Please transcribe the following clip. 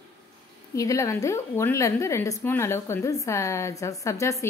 இதில் வந்து 1லேருந்து 2 ஸ்பூன் அளவுக்கு வந்து சப்ஜா.